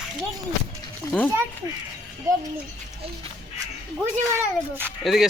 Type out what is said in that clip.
হুম? এদিকে।